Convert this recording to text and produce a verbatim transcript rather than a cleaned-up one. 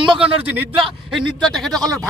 কুম্ভকৰ্ণৰ যি নিদ্ৰা, সেই নিদ্ৰা তেখেতসকলৰ।